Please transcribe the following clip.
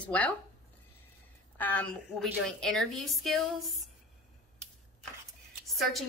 As well. We'll be doing interview skills, searching.